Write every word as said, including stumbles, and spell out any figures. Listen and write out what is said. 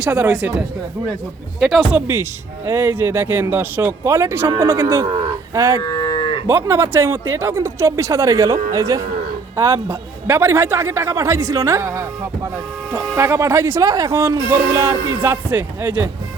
হাজার হয়েছে এটা। এটাও চব্বিশ। এই যে দেখেন দর্শক, কোয়ালিটি সম্পূর্ণ কিন্তু এক বকনা বাচ্চা এই মুহূর্তে, এটাও কিন্তু চব্বিশ হাজারে গেল। এই যে আহ, ব্যাপারী ভাই তো আগে টাকা পাঠাই দিছিল না? হ্যাঁ, সব পাঠাই। টাকা পাঠাই দিছিল, এখন গরুগুলা আর কি যাচ্ছে। এই যে।